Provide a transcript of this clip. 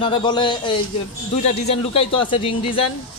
আপনারা বলে এই যে দুইটা ডিজাইন লুকাইতো আছে, রিং ডিজাইন।